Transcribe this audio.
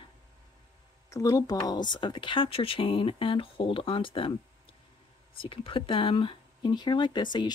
the little balls of the Capture Chain and hold onto them. So you can put them in here like this. I